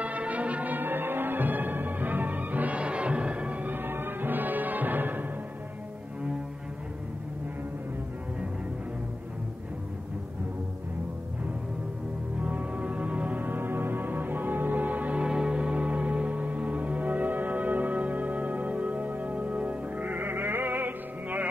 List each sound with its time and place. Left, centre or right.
0.0 s music: right
0.7 s music: right
3.7 s music: right
12.4 s music: right
15.2 s music: centre; by 21.5 s right